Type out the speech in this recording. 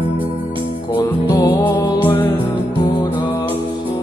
Con todo el corazón.